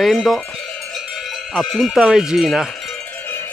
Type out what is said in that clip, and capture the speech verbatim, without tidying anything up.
A Punta Regina.